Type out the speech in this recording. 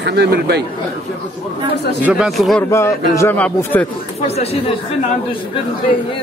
حمام البي. جبانة الغربة وجامع بوفتات. فرصة شينا جبن عنده جبن باهي.